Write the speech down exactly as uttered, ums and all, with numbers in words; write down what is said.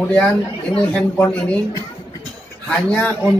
Kemudian ini handphone ini hanya untuk